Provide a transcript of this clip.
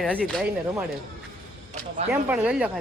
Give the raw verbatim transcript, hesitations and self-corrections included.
હજી ગાયને રમાડે. કેમ પણ લઈ લો ખાલી.